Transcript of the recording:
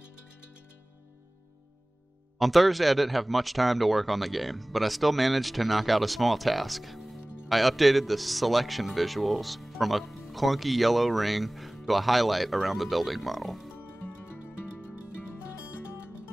On Thursday, I didn't have much time to work on the game, but I still managed to knock out a small task. I updated the selection visuals from a clunky yellow ring to a highlight around the building model.